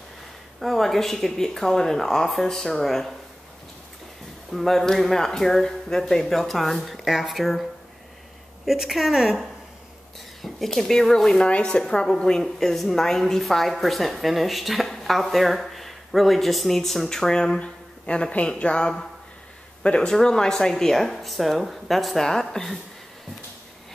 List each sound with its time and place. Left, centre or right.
0.6 s speech: centre
4.5 s a woman's voice: centre
8.6 s a woman's voice: centre
10.4 s a woman's voice: centre